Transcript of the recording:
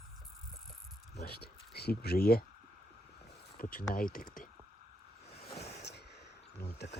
Бачите, сік вже є, починає текти. Ну, така.